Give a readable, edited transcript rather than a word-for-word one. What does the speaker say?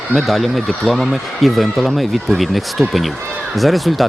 Медалями, дипломами і вимпелами відповідних ступенів. За результатами